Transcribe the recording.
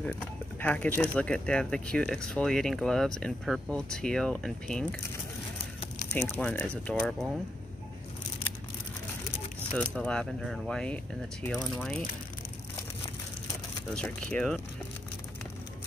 Packages, look at, they have the cute exfoliating gloves in purple, teal, and pink. Pink one is adorable. So is the lavender and white and the teal and white. Those are cute.